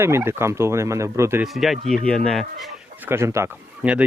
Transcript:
Індикам, то вони в мене в брудері сидять, їх я не, скажімо так, не даю.